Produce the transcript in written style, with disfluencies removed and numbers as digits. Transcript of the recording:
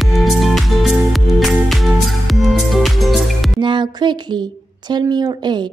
Now quickly, tell me your age.